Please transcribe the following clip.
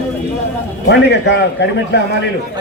పండుగ కడిమెట్ల అమాలీలు.